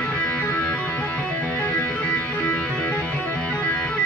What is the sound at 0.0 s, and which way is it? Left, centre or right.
Music, centre.